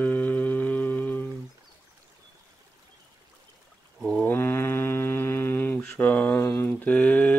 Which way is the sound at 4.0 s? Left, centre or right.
Centre.